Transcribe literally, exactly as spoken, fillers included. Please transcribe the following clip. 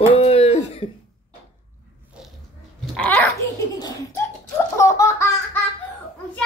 Oi.